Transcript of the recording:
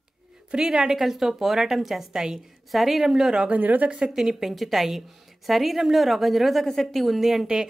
Free రాడికల్స్తో పోరాటం చేస్తాయి. శరీరంలో రోగనిరోధక శక్తిని పెంచుతాయి. శరీరంలో రోగనిరోధక శక్తి ఉంది అంటే